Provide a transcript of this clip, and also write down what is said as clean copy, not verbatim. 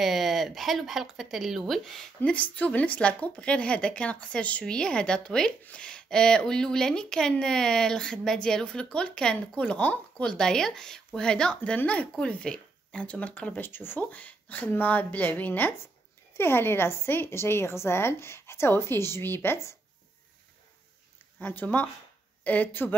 بحالو بحال القفيطين الأول، نفس الثوب نفس la coupe، غير هذا كان قصير شوية، هذا طويل. والاولاني كان الخدمة ديالو في ال col كان col rond، col داير، وهذا درناه col V. هانتوما نقرب باش تشوفوا الخدمة بالعوينات، فيها les lacets، جاي غزال، حتى هو فيه جويبات. هانتوما الثوب.